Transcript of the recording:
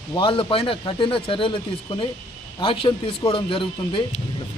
వాళ్ళ పైన కఠిన చర్యలు తీసుకుని యాక్షన్ తీసుకోవడం జరుగుతుంది.